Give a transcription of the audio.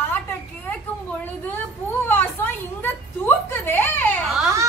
பாட்டை கேட்கும் பொழுது பூவாசம் இங்க தூக்குதே.